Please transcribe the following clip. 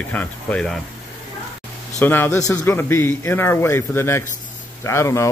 To contemplate on. So now this is going to be in our way for the next, I don't know,